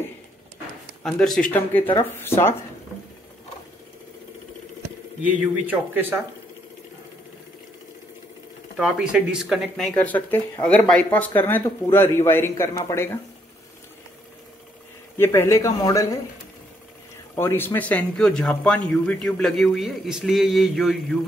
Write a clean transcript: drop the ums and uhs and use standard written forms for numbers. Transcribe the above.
अंदर सिस्टम की तरफ साथ ये यूवी चौक के साथ, तो आप इसे डिस्कनेक्ट नहीं कर सकते। अगर बाईपास करना है तो पूरा रिवायरिंग करना पड़ेगा। ये पहले का मॉडल है और इसमें सेनक्यो जापान यूवी ट्यूब लगी हुई है, इसलिए ये जो यूवी